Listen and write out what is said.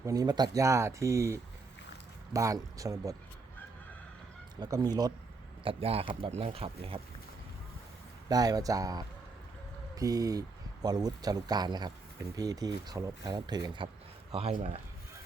วันนี้มาตัดหญ้าที่ บ้านชนบท แล้วก็มีรถตัดหญ้าครับแบบนั่งขับเลยครับ ได้มาจาก พี่วรวุฒิจารุการนะครับ เป็นพี่ที่เคารพและนับถือกันครับ เขาให้มา